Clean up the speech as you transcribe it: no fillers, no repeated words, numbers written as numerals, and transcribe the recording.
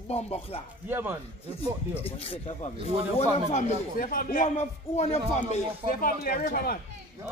Bumboclaat. Yeah, man. Dem fuck you. Own your family. Own your family. Your family a river, man.